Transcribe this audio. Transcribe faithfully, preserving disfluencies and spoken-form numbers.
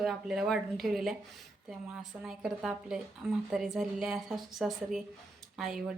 आपल्याला वाढून ठेवलेलं आहे. त्यामुळे असं नाही करता आपले म्हातारे झालेले आहे सासू सासरे, आई वडील.